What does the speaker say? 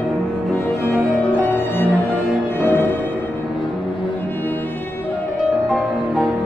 (no speech)